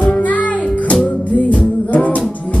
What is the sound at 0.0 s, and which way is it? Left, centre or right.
Music, left.